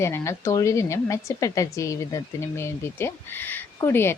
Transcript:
ജനങ്ങൾ തൊഴിലിനും മെച്ചപ്പെട്ട ജീവിതത്തിനും വേണ്ടിയിട്ട് കുടിയേറ്റം.